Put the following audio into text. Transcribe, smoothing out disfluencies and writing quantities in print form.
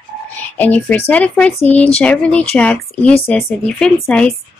And if your set of 14 Chevrolet Trax uses a different size